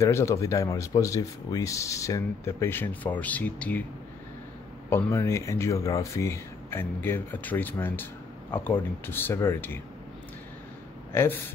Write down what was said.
The result of the dimer is positive, we send the patient for CT pulmonary angiography and give a treatment according to severity. If